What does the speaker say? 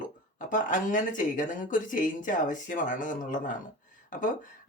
അപ്പോൾ അങ്ങനെ ചെയ്യുക. നിങ്ങൾക്കൊരു ചേഞ്ച് ആവശ്യമാണ് എന്നുള്ളതാണ്. അപ്പോൾ.